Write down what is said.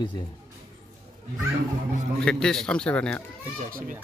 Practice khamsaiba niya.